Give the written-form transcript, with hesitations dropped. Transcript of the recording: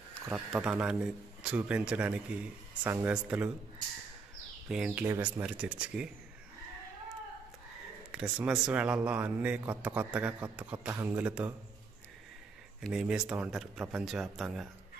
క్రొత్తదనాన్ని చూపించడానికి సంఘస్థులు పెయింట్లు వేపిస్తున్నారు చర్చికి. క్రిస్మస్ వేళల్లో అన్నీ కొత్త కొత్తగా కొత్త కొత్త హంగులతో నియమిస్తూ ఉంటారు ప్రపంచవ్యాప్తంగా.